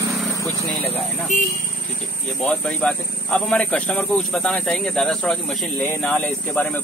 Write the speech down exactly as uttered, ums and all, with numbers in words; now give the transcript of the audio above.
कुछ नहीं लगा है ना, ठीक है, ये बहुत बड़ी बात है। आप हमारे कस्टमर को कुछ बताना चाहेंगे दादा सोडा की मशीन ले ना ले, इसके बारे में?